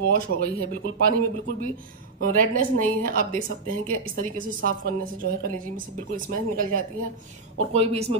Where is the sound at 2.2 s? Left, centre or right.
Right.